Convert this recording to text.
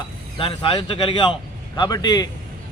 దాన్ని సాధించగలిగాం. కాబట్టి.